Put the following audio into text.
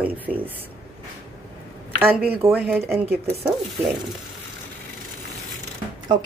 Phase. And we'll go ahead and give this a blend. Okay.